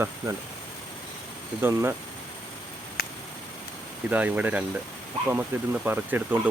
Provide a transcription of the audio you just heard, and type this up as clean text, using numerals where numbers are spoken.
ഇതുണ്ട്. ഇതൊന്ന്, ഇതാ ഇവിടെ രണ്ട്. അപ്പോൾ നമുക്ക് ഇതൊന്ന് പറിച്ചെടുത്തുകൊണ്ട്.